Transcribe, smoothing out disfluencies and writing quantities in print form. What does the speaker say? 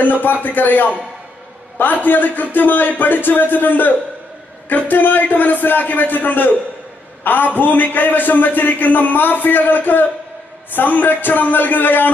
എന്ന് പാർട്ടിക്കറിയാം. പാർട്ടി അത് കൃത്യമായി പഠിച്ചു വെച്ചിട്ടുണ്ട്, കൃത്യമായിട്ട് മനസ്സിലാക്കി വെച്ചിട്ടുണ്ട്. ആ ഭൂമി കൈവശം വെച്ചിരിക്കുന്ന മാഫിയകൾക്ക് സംരക്ഷണം നൽകുകയാണ്.